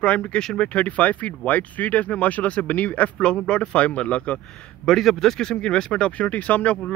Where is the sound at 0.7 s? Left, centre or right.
Left.